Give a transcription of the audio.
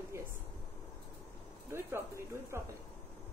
Yes. Do it properly, do it properly.